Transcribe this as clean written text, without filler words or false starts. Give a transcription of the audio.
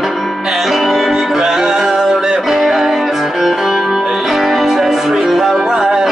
And the crowd every night. It's a street.